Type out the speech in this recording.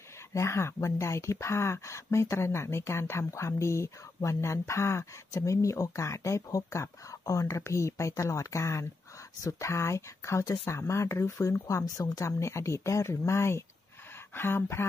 และหากวันใดที่ภาคไม่ตระหนักในการทำความดี วันนั้นภาคจะไม่มีโอกาสได้พบกับอรพีไปตลอดกาล สุดท้ายเขาจะสามารถรื้อฟื้นความทรงจำในอดีตได้หรือไม่ ห้ามพลาด